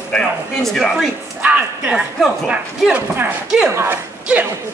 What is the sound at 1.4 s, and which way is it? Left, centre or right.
Speech, right.